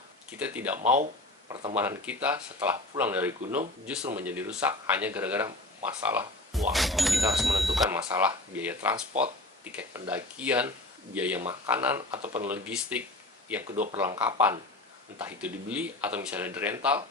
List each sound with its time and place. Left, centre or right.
0.3 s speech: centre
1.5 s speech: centre
1.8 s speech: centre